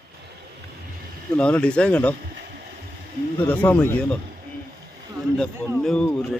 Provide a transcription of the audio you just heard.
അവന്റെ ഡിസൈൻ കണ്ടോ, എന്ത് രസമാന്ന് നോക്കിയല്ലോ. എന്റെ പൊന്നു, ഒരു.